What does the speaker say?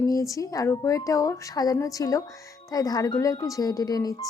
নিয়েছি, আর উপরেরটাও সাজানো ছিল, তাই ধারগুলো একটু ঝেড়ে টেড়ে নিচ্ছি।